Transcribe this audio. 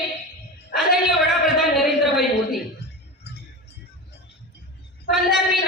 આદરણીય વડાપ્રધાન નરેન્દ્રભાઈ મોદી 15મી.